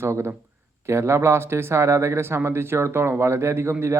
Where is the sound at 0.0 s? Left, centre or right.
Right.